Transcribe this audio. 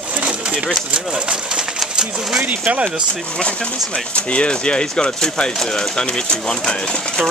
The address is everything. He's a wordy fellow, this Stephen Whittington, isn't he? He is, yeah. He's got a two-page letter. It's only meant to be one page.